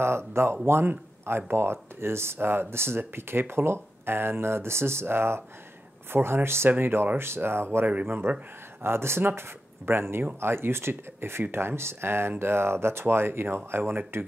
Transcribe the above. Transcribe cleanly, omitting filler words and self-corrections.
The one I bought is this is a Pique Polo, and this is $470, what I remember. This is not brand new. I used it a few times, and that's why, you know, I wanted to